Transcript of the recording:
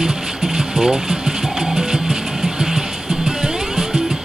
Cool.